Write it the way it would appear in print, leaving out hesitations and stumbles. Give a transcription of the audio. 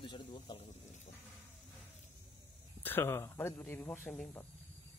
দুই সাইডে দুয়ান তালগা গরি দিবো। মানে দুনিয়াবি ভরসা ইন পাত।